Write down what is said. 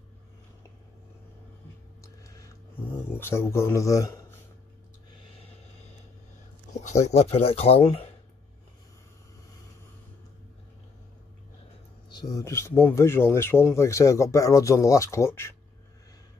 Looks like we've got another, looks like Leopardette clown. So just one visual on this one. Like I say, I got better odds on the last clutch.